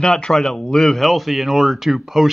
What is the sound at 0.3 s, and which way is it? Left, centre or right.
Speech, centre.